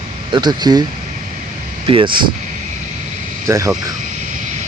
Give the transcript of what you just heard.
এটা কি পিএস, যাই হোক।